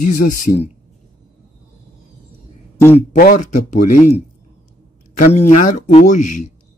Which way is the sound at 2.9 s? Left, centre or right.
Left.